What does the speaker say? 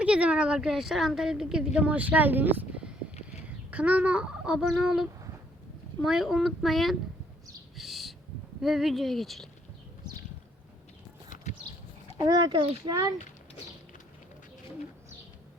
Herkese merhaba arkadaşlar. Antalya'daki videoma hoş geldiniz. Kanalıma abone olmayı unutmayın. Ve videoya geçelim. Evet arkadaşlar.